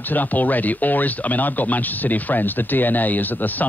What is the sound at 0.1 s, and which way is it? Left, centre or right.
Speech, left.